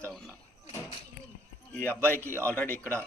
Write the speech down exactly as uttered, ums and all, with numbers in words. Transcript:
ఉన్నా. ఈ అబ్బాయికి ఆల్రెడీ ఇక్కడ.